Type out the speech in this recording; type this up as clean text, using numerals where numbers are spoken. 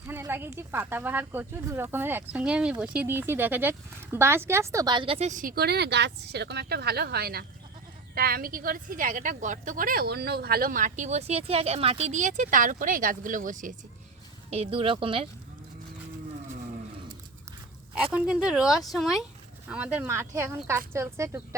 এখানে লাগিয়েছি পাতাবাহার কচু, দু রকমের একসঙ্গে আমি বসিয়ে দিয়েছি। দেখা যাক, বাঁশ গাছ তো, বাঁশ গাছের শিকড়ে না গাছ সেরকম একটা ভালো হয় না, তাই আমি কি করেছি, জায়গাটা গর্ত করে অন্য ভালো মাটি বসিয়েছি, আগে মাটি দিয়েছি, তারপরে এই গাছগুলো বসিয়েছি, এই দু রকমের। এখন কিন্তু রোয়ার সময়, আমাদের মাঠে এখন কাজ চলছে টুকটাক।